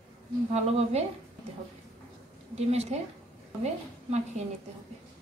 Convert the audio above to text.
ভালোভাবে নিতে হবে, ডিমের সাথে মাখিয়ে নিতে হবে।